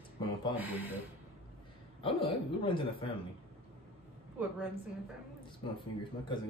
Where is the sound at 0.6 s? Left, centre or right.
Centre.